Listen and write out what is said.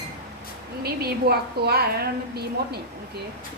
มันมี B บวกตัวแล้วมัน B หมดนี่ โอเค